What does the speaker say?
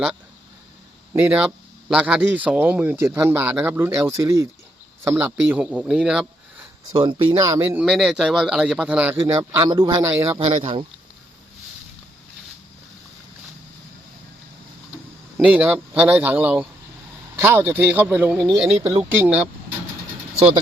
ละ นี่นะครับ ราคาที่ 27,000 บาทนะครับ รุ่น L Series สำหรับปี 66 นี้นะครับ ส่วนปีหน้าไม่แน่ใจว่าอะไรจะพัฒนาขึ้นนะครับมาดูภายในครับ ภายในถัง นี่นะครับ ภายในถังเรา ข้าวจะเทเข้าไปลงในนี้ อันนี้เป็นลูกกิ้งนะครับ ส่วนตะ